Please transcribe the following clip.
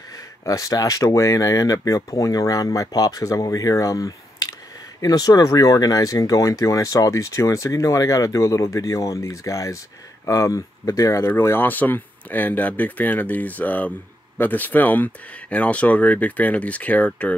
stashed away, and I end up, you know, pulling around my pops because I'm over here, you know, sort of reorganizing and going through, and I saw these two and said, you know what, I got to do a little video on these guys. But they're really awesome, and a big fan of these, of this film, and also a very big fan of these characters.